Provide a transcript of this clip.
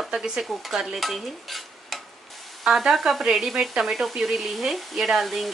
तब तक इसे कुक कर लेते हैं। आधा cup readymade tomato puree ली है, ये डाल देंगे।